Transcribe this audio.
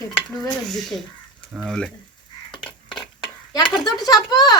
నువ్వే కదా. అవులే. ఎక్కడ తోటి చెప్పు.